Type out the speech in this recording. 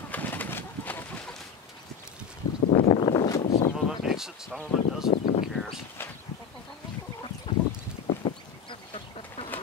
Some of it makes it, some of it doesn't. Who cares?